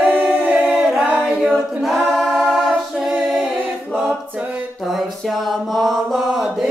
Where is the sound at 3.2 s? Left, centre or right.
Centre.